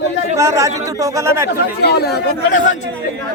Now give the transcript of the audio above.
శుక్రవారం రాసిచ్చి టోకన్లో నచ్చింది. ఒక్కటే సంచి.